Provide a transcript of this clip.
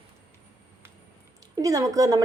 ഇനി നമുക്ക് നമ്മുടെ